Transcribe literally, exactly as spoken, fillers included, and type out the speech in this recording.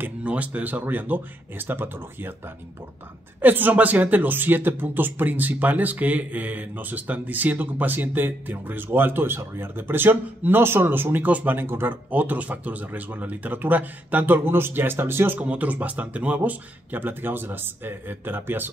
Que no esté desarrollando esta patología tan importante. Estos son básicamente los siete puntos principales que eh, nos están diciendo que un paciente tiene un riesgo alto de desarrollar depresión. No son los únicos, van a encontrar otros factores de riesgo en la literatura, tanto algunos ya establecidos como otros bastante nuevos. Ya platicamos de las eh, terapias.